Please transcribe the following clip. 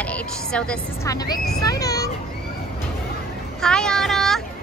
Age. So this is kind of exciting. Hi, Anna.